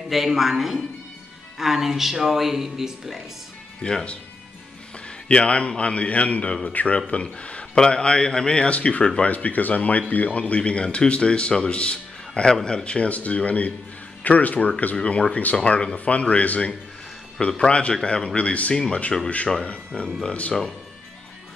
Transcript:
Their money and enjoy this place. Yes. Yeah, I'm on the end of a trip, but I may ask you for advice because I might be leaving on Tuesday, so I haven't had a chance to do any tourist work because we've been working so hard on the fundraising for the project. I haven't really seen much of Ushuaia, and so.